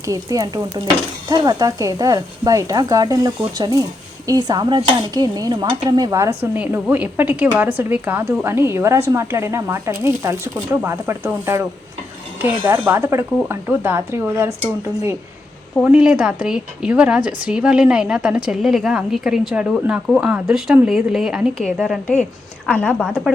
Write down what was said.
కీర్తి అంటూ ఉంటుంది. తర్వాత కేదార్ బయట గార్డెన్లో కూర్చొని ఈ సామ్రాజ్యానికి నేను మాత్రమే వారసుణ్ణి, నువ్వు ఎప్పటికీ వారసుడివి కాదు అని యువరాజు మాట్లాడిన మాటల్ని తలుచుకుంటూ బాధపడుతూ ఉంటాడు. కేదార్ బాధపడకు అంటూ దాత్రి ఓదారుస్తూ ఉంటుంది. పోనీలే దాత్రి, యువరాజ్ శ్రీవల్లినైనా తన చెల్లెలిగా అంగీకరించాడు, నాకు ఆ అదృష్టం లేదులే అని కేదార్ అంటే అలా బాధపడ.